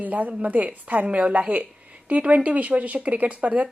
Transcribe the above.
मध्ये स्थान मिळवलं आहे. T20 विश्वचषक क्रिकेट स्पर्धेत.